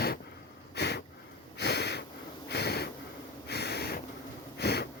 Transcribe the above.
(no speech)